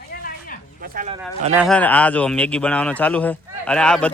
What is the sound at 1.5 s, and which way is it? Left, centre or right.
Speech, centre.